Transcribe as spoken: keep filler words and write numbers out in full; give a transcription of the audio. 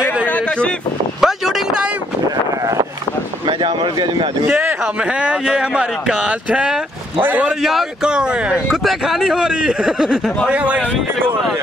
बस shooting time. मैं जहाँ मर्जी आज मैं आ जाऊंगा। ये हम हैं, ये हमारी कास्ट है और यहाँ कुत्ते खानी हो रही है।